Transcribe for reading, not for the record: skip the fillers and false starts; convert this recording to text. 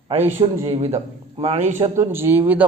ഐഷുൻ ജീവിതം, മഈഷത്തുൻ ജീവിതം.